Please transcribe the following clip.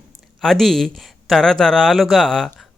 అది తరతరాలుగా.